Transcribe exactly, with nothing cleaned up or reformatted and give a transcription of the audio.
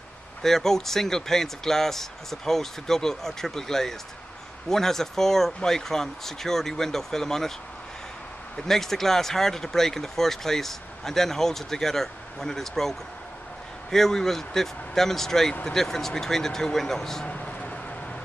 They are both single panes of glass as opposed to double or triple glazed. One has a four micron security window film on it. It makes the glass harder to break in the first place and then holds it together when it is broken. Here we will demonstrate the difference between the two windows.